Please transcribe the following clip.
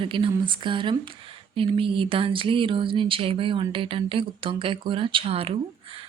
అందరికీ నమస్కారం. నేను మీ గీతాంజలి. ఈరోజు నేను చేయబోయే వంట ఏంటంటే గుత్తొంకాయ కూర చారు.